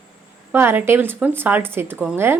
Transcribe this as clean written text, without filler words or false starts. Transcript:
இப்போ அரை table spoon salt சேர்த்துக்கோங்க.